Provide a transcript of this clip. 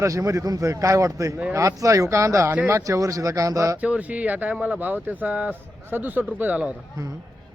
मध्ये तुमचं काय वाटतंय, आजचा ह्यो कांदा आणि मागच्या वर्षीचा कांदा? मागच्या वर्षी या टायमाला भाव त्याचा 67 रुपये झाला होता.